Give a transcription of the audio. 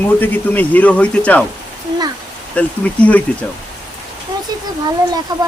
মুহূর্তে কি তুমি হিরো হইতে চাও? না। তাহলে তুমি কি হইতে চাও? আমি শুধু ভালো লেখাপড়া।